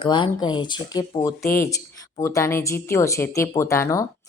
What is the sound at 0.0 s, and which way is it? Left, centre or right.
Speech, centre.